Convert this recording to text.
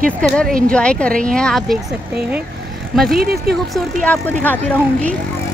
किस कदर एंजॉय कर रही हैं आप देख सकते हैं। मज़ीद इसकी खूबसूरती आपको दिखाती रहूँगी।